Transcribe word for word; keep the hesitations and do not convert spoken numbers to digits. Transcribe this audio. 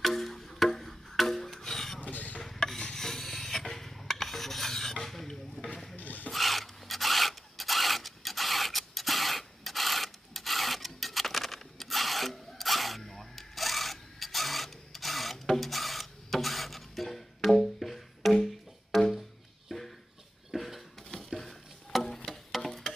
Nhỏ.